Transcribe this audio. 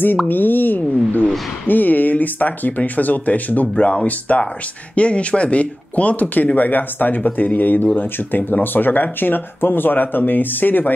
Lindo! E ele está aqui para a gente fazer o teste do Brawl Stars. E a gente vai ver quanto que ele vai gastar de bateria aí durante o tempo da nossa jogatina. Vamos olhar também se ele vai